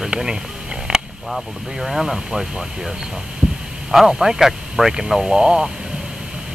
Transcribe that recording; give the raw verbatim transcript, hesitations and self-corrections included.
There's any liable to be around in a place like this. So I don't think I'm breaking no law.